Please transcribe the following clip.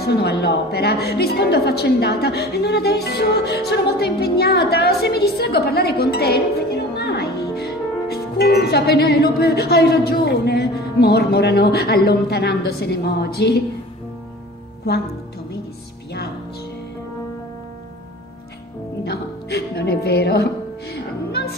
Sono all'opera, rispondo affaccendata: non adesso, sono molto impegnata, se mi distraggo a parlare con te non finirò mai. Scusa Penelope, hai ragione, mormorano allontanandosene emoji. Quanto mi dispiace. No, non è vero. Non